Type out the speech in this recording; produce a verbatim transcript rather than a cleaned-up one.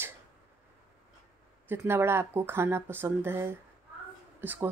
जितना बड़ा आपको खाना पसंद है इसको।